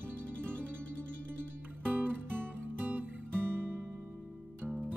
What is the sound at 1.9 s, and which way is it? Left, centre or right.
Music, right.